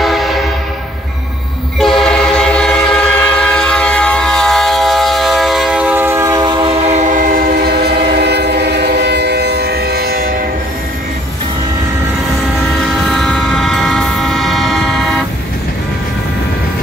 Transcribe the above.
(no speech)